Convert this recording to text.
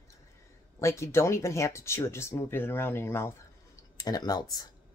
Like, you don't even have to chew it. Just move it around in your mouth and it melts.